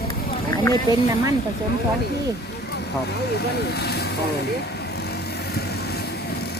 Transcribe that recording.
อันนี้เป็นน้ำมันผสมสองที่ ครับ เออ